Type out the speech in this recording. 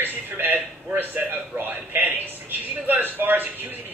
Received from Ed were a set of bra and panties. She's even gone as far as accusing